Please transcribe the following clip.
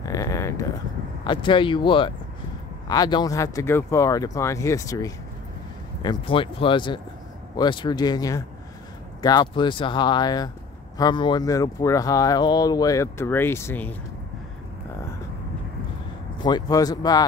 And I tell you what, I don't have to go far to find history in Point Pleasant, West Virginia, Gallipolis, Ohio, Pomeroy, Middleport, Ohio, all the way up to Racine. Point Pleasant by